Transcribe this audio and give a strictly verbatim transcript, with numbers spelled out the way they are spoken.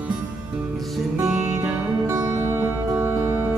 Y se mira.